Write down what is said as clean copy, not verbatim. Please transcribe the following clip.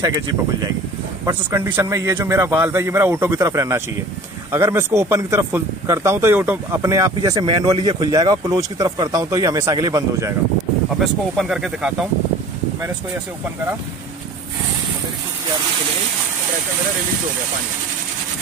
6 kg पर खुल जाएगी। बट उस कंडीशन में ये जो मेरा वाल्व है ये मेरा ऑटो की तरफ रहना चाहिए। अगर मैं इसको ओपन की तरफ करता हूँ तो ये ऑटो अपने आप ही जैसे मैनुअली ये खुल जाएगा, और क्लोज की तरफ करता हूँ तो ये हमेशा के लिए बंद हो जाएगा। अब मैं इसको ओपन करके दिखाता हूँ। मैंने इसको ऐसे ओपन करा तो मेरी कुछ खुल गई, तो प्रेशर मेरा रिलीज हो गया पानी।